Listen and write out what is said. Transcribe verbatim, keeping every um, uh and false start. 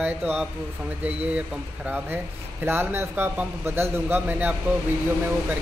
है तो आप समझ जाइए ये पंप ख़राब है। फ़िलहाल मैं उसका पंप बदल दूंगा, मैंने आपको वीडियो में वो कर।